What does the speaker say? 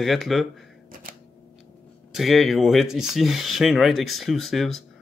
Direct là. Très gros hit ici. Shane Wright Exclusives.